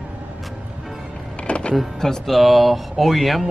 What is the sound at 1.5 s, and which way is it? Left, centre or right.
Music, left.